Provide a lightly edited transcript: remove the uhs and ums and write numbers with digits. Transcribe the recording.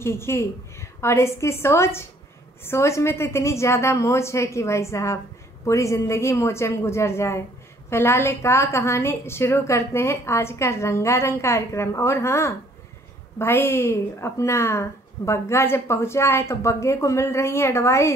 खीखी। और इसकी सोच सोच में तो इतनी ज़्यादा मोच है कि भाई साहब पूरी ज़िंदगी मोचे में गुजर जाए। फिलहाल एक का कहानी शुरू करते हैं आज का रंगारंग कार्यक्रम। और हाँ भाई, अपना बग्गा जब पहुंचा है तो बग्गे को मिल रही है एडवाइस।